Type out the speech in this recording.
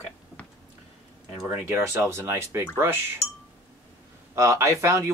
Okay. And we're going to get ourselves a nice big brush. I found you